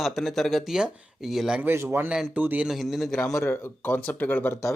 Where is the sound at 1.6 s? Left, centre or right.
Right.